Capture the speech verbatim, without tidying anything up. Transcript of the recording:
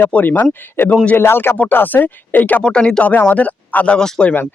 পরিমাণ, এবং যে লাল কাপড়টা আছে এই কাপড়টা নিতে হবে আমাদের আধা গজ পরিমাণ।